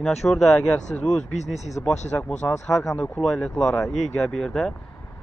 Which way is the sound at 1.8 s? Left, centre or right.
Left.